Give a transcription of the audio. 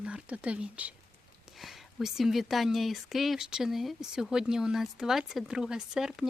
Леонардо да Вінчі. Усім вітання із Київщини. Сьогодні у нас 22 серпня.